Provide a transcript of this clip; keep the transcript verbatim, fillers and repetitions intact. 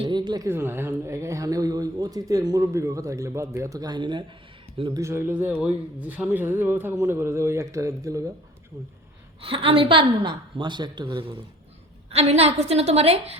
এগুলা কিছু না, এখন এখানে ওই ওই অতীতের মুরব্বীর কথা এগুলো বাদ দিয়ে এত কাহিনী না। এগুলো বিষয় হলো যে ওই যে স্বামীর সাথে যেভাবে থাকো, মনে করে যে ওই একটা গেল গা, আমি পারবো না। মাসে একটা করে করো। আমি না করছি না তোমারে।